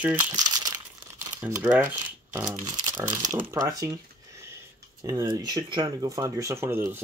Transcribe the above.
And the drafts are a little pricey, and you should try to go find yourself one of those.